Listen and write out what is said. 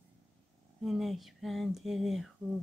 اینک پنتر خوب.